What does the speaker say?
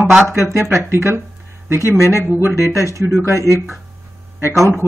हम बात करते हैं प्रैक्टिकल। देखिए, मैंने Google data studio का एक अकाउंट खोला।